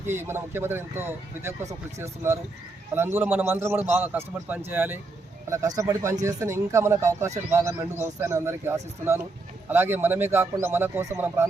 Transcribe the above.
మన ముఖ్యమంత్రి ఎంతో విద్య కోసం కృషి చేస్తున్నారు. అలా అందులో మనం అందరం కూడా బాగా కష్టపడి పనిచేయాలి. అలా కష్టపడి పనిచేస్తేనే ఇంకా మనకు అవకాశాలు బాగా మెండుగా వస్తాయని అందరికీ ఆశిస్తున్నాను. అలాగే మనమే కాకుండా మన కోసం మన ప్రాంత.